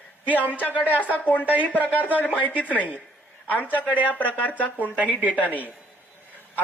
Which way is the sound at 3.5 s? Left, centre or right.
Left.